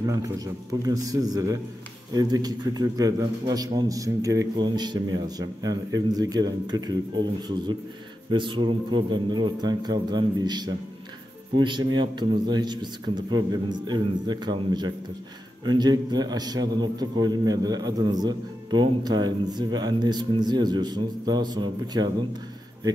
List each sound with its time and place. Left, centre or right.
0.0 s a man's voice: centre
8.3 s a man's voice: right